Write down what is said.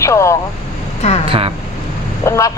2 ค่ะ ครับ เพิ่นว่า